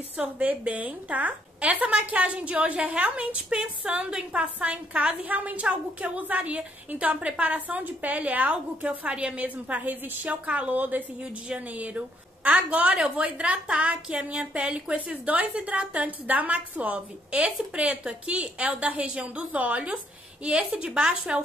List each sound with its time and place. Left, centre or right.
0.2 s a woman's voice: right